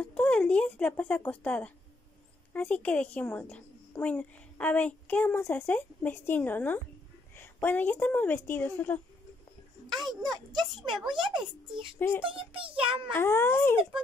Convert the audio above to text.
Todo el día se la pasa acostada. Así que dejémosla. Bueno, a ver, ¿qué vamos a hacer? Vestirnos, ¿no? Bueno, ya estamos vestidos, solo... Ay, no, yo sí me voy a vestir. Estoy en pijama. Ay.